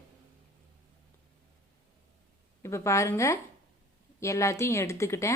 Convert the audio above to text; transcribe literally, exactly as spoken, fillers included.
இப்போ பாருங்கள், எல்லாத்தையும் எடுத்துக்கிட்டேன்.